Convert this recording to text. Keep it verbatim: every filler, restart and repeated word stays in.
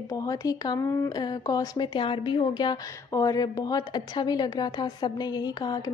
बहुत ही कम कॉस्ट में तैयार भी हो गया और बहुत अच्छा भी लग रहा था। सब ने यही कहा कि।